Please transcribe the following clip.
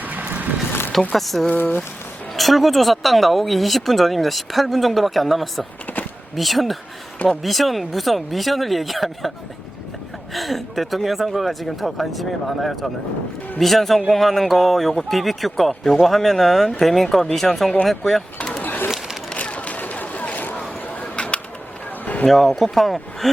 돈가스 출구조사 딱 나오기 20분 전입니다. 18분 정도밖에 안 남았어. 미션, 뭐 미션, 무슨 미션을 얘기하면 대통령 선거가 지금 더 관심이 많아요, 저는. 미션 성공하는 거 요거 BBQ 거 요거 하면은 배민 거 미션 성공했고요. 야, 쿠팡.